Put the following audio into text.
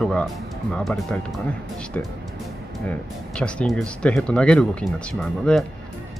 が、暴れたりとかねして、キャスティングしてヘッド投げる動きになってしまうので。